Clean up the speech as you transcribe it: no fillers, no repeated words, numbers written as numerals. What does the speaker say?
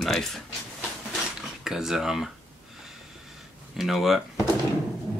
Knife. Because, you know what?